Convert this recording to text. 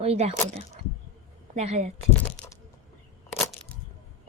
ওই দেখো দেখো, দেখা যাচ্ছে।